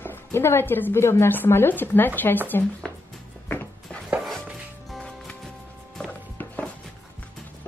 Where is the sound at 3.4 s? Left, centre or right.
Left.